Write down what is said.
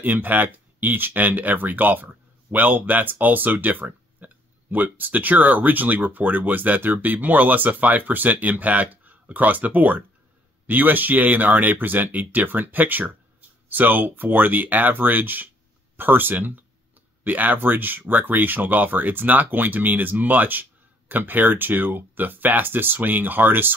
Impact each and every golfer? Well, that's also different. What Stachura originally reported was that there'd be more or less a 5% impact across the board. The USGA and the R&A present a different picture. So for the average person, the average recreational golfer, it's not going to mean as much compared to the fastest swinging, hardest